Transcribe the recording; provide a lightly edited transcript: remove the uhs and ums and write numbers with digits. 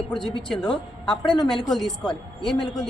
ఎప్పుడు చూపించిందో అప్పుడే నువ్వు మెలకువలు తీసుకోవాలి. ఏం మెలకువలు?